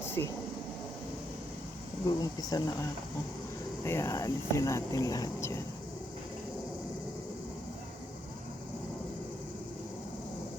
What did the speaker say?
See. Mag-uumpisa na ako. Kaya aalisin natin lahat yan.